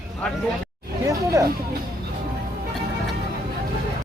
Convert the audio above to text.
ঠিক আছে।